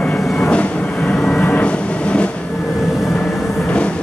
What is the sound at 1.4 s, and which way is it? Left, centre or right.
Vehicle, left.